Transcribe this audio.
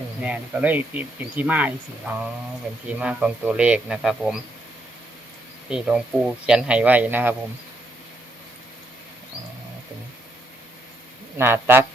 แม่นก็เลยเป็นที่มาจังซี่ล่ะ อ๋อ เป็นที่มาของตัวเลขนะครับผม ที่หลวงปู่เขียนให้ไว้นะครับผม อ๋อ เป็นหน้าตัก